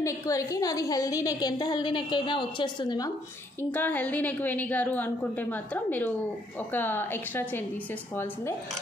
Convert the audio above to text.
Neck వరకు నాది healthy neck, ఎంత హెల్దీ నెక్ అయినా వచ్చేస్తుంది మ్యామ్. ఇంకా హెల్దీ నెక్ వేణి గారు అనుకుంటే మాత్రం మీరు ఒక ఎక్స్ట్రా చైన్ తీసేసుకోవాల్సిందే.